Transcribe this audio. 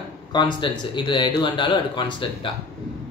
Constants. இது எது வந்தாலும் அது கான்ஸ்டன்ட் தான்.